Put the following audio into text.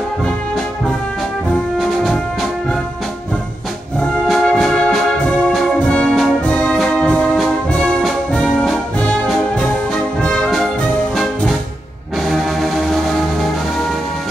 (no speech)